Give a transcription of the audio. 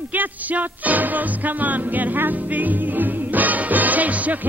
Get your troubles, come on, get happy. Chase your